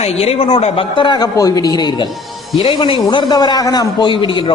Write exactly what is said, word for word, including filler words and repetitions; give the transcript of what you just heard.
இறைவனோட பக்தராக போய்விடுகிறீர்கள். இறைவனை உணர்ந்தவராக நாம் போய்விடுகின்றோம்.